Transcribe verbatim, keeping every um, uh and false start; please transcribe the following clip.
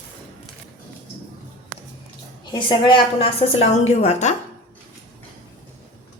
हे सगळे आपण असंच लावून घेऊ आता.